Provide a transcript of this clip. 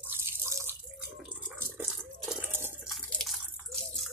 (no speech)